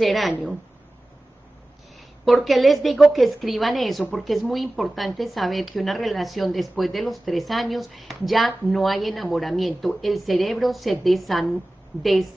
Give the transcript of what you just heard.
Año. ¿Por qué les digo que escriban eso? Porque es muy importante saber que una relación después de los 3 años ya no hay enamoramiento. El cerebro se